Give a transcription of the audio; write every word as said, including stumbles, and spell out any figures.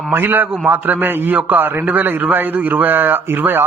మహిళలకు మాత్రమే ఈ యొక్క రెండు వేల ఇరవై ఐదు ఇరవై ఇరవై.